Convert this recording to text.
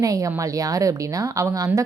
அம்மாள் யார் அப்படின்னா அவங்க அந்த